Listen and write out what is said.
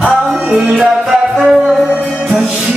Ang lata ko.